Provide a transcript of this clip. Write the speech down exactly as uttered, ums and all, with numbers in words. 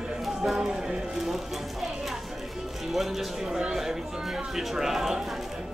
See, more than just Street Fighter, we got everything here. Futurama.